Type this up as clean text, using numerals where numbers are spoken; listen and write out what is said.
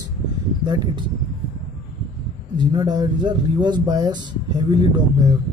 That it's Zener diode is a reverse bias heavily doped diode.